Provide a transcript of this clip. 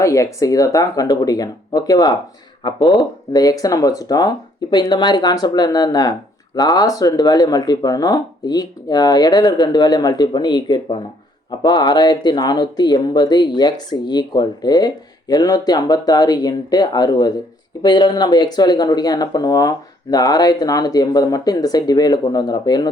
X இதை தான் கண்டுபிடிக்கணும். ஓகேவா? அப்போது இந்த எக்ஸை நம்ம வச்சுட்டோம். இப்போ இந்த மாதிரி கான்செப்டில் என்னென்ன லாஸ்ட் ரெண்டு வேல்யூ மல்டி பண்ணணும், இடையில இருக்க ரெண்டு வேல்யூ மல்டி பண்ணி ஈக்குவேட் பண்ணணும். அப்போ 6480 X equal to 756 into 60. இப்போ இதில் வந்து நம்ம எக்ஸ் வேல்யூ கண்டுபிடிக்க என்ன பண்ணுவோம்? இந்த 6480 மட்டும் இந்த சைட் டிவைடில் கொண்டு வந்துடும். அப்போ.